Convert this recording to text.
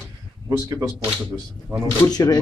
Bus kitas posėdis. Manau, Kur čia yra?